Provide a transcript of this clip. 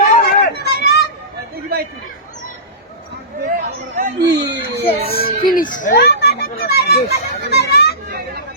Finish.